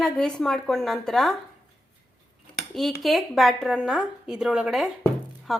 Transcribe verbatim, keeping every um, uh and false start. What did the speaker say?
Greece ಮಾಡ್ಕೊಂಡ ನಂತರ ಈ ಕೇಕ್ ಬ್ಯಾಟ್ರನ್ನು ಇದರೊಳಗಡೆ.